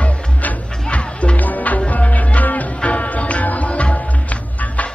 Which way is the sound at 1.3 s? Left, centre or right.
Left.